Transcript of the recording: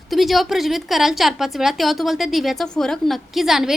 तुम्ही जेव्हा प्रज्वलित कराल 4-5 वेळा तेव्हा तुम्हाला त्या दिव्याचा फरक नक्की जाणवेल.